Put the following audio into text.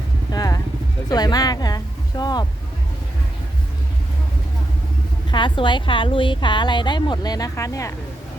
ค่ะสวยมากค่ะ ชอบ ขาสวยขาลุยขาอะไรได้หมดเลยนะคะเนี่ย